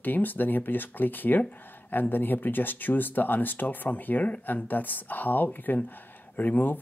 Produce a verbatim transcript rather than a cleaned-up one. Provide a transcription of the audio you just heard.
Teams, then you have to just click here, and then you have to just choose the uninstall from here, and that's how you can remove.